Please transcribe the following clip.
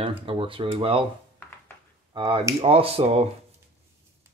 That works really well. You also